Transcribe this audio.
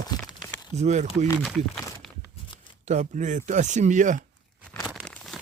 Зверху їм підтаплює та сім'я.